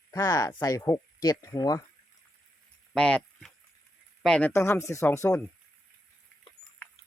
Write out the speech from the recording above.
ถ้าใส่หกเจ็ดหัว แปด แปดเนี่ยต้องทำ12โซน